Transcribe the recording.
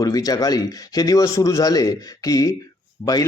पूर्वीच्या काळी हे दिवस सुरू झाले की बैल.